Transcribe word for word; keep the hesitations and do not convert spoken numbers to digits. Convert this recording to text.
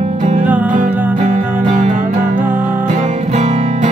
La la la la la la la la.